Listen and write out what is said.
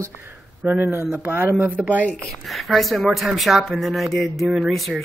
Running on the bottom of the bike. I probably spent more time shopping than I did doing research.